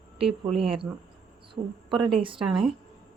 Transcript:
അടിപൊളിയായിരുന്നു, സൂപ്പർ ടേസ്റ്റാണേ.